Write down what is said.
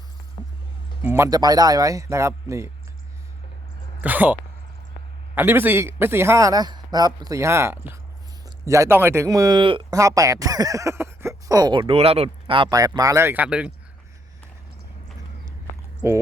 มันจะไปได้ไหมนะครับ นี่ ก็ อันนี้เป็น45นะครับ45ใหญ่ต้องให้ถึงมือ58โอ้โหดูแล้วดุน58มาแล้วอีกคันหนึ่ง